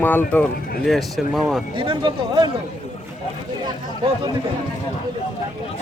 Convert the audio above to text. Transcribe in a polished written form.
মাল তো নিয়ে এসছেন মামা। দিবেন কত? কত দিবেন?